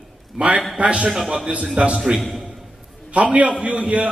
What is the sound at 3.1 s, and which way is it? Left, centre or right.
Speech, right.